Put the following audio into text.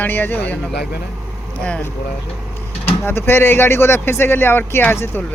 দাঁড়িয়ে আছে, ওই জন্য। লাগবে না। হ্যাঁ। পড়ে আছে। না তো ফের এই গাড়ি কোথায় ফেঁসে গেলে আবার কে আছে তুলবে।